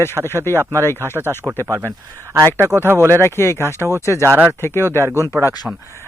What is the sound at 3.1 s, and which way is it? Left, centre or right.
Speech, left.